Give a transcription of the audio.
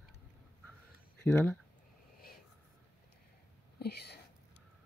Gírala. Eso.